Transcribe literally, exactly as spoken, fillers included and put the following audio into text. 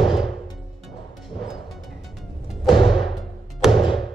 (no speech)